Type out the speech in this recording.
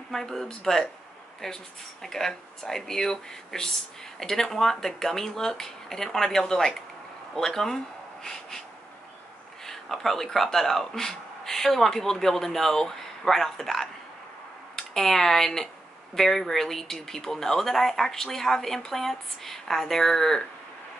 My boobs, but there's like a side view. I didn't want the gummy look. I didn't want to be able to like lick them. I'll probably crop that out. I really want people to be able to know right off the bat. And very rarely do people know that I actually have implants. They're